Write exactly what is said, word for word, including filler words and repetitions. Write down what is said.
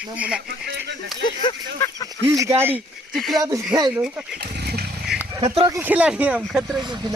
नमुना. हीच गाडी चिखलात जायलो. खतरो के खिलाडी हम, खतरो के खिलाडी.